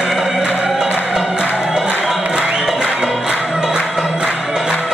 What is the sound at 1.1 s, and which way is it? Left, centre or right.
Music, right.